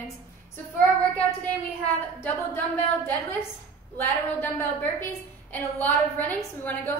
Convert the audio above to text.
So for our workout today, we have double dumbbell deadlifts, lateral dumbbell burpees, and a lot of running. So we want to go